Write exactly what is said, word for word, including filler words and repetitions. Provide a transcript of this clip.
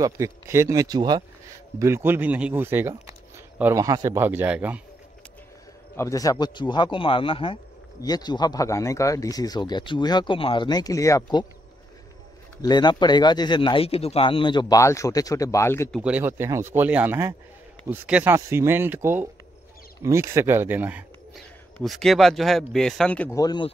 आपके खेत में चूहा बिल्कुल भी नहीं घुसेगा और वहाँ से भाग जाएगा। अब जैसे आपको चूहा को मारना है, ये चूहा भगाने का डिसीज़ हो गया। चूहा को मारने के लिए आपको लेना पड़ेगा, जैसे नाई की दुकान में जो बाल, छोटे छोटे बाल के टुकड़े होते हैं, उसको ले आना है, उसके साथ सीमेंट को मिक्स कर देना है। उसके बाद जो है बेसन के घोल में।